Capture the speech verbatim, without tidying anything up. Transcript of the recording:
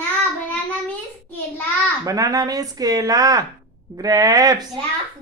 Banana means केला। बनाना means केला। Grapes.